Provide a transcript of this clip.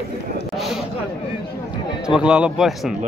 تبارك الله على با الحسن.